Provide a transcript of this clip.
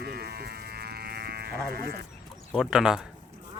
போட்டேன்டா.